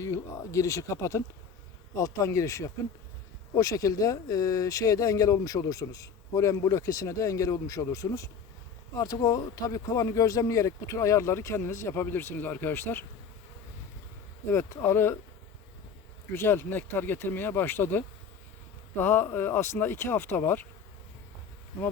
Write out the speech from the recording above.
Girişi kapatın. Alttan giriş yapın. O şekilde şeye de engel olmuş olursunuz. Polen blokesine de engel olmuş olursunuz. Artık o tabii kovanı gözlemleyerek bu tür ayarları kendiniz yapabilirsiniz arkadaşlar. Evet, arı güzel nektar getirmeye başladı. Daha aslında 2 hafta var. Ama